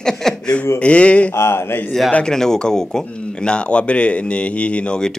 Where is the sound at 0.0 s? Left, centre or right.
Centre.